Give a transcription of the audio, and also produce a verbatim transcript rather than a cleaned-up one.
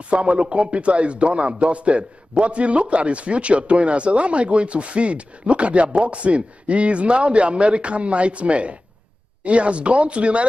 Samuel Okon Peter is done and dusted. But he looked at his future, Toyin, and said, how am I going to feed? Look at their boxing. He is now the American nightmare. He has gone to the United